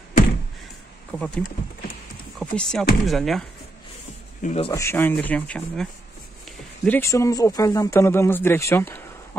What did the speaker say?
Kapatayım. Kapı hissiyatı güzel ya. Biraz aşağı indireceğim kendimi. Direksiyonumuz Opel'den tanıdığımız direksiyon.